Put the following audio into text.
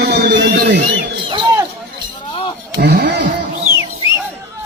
వెంటనే. ఆహా.